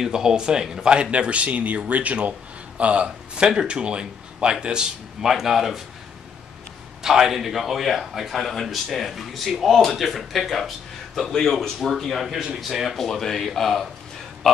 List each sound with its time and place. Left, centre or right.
0.0 s speech: centre
1.1 s speech: right
5.2 s speech: centre
7.0 s a man's voice: centre
11.8 s a man's voice: centre